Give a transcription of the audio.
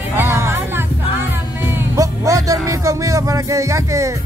Vos dormís conmigo para que digas que.